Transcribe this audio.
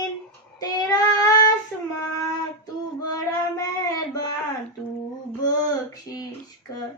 तेरा आसमां, तू बड़ा मेहरबान, तू बख्शिश कर।